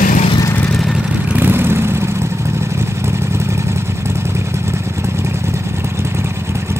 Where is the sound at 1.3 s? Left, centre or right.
Right.